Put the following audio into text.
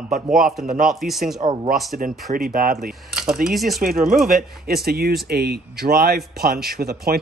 But more often than not, these things are rusted in pretty badly. But the easiest way to remove it is to use a drive punch with a point.